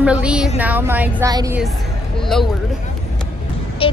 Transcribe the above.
I'm relieved now. My anxiety is lowered.